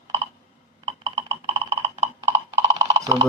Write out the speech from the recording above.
So